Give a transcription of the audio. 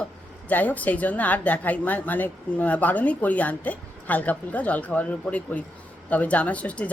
যাই হোক, সেই জন্য আর দেখাই মানে বারণই করি আনতে, হালকা ফুলকা জলখাবারের উপরেই করি। তবে জামাই ষষ্ঠী।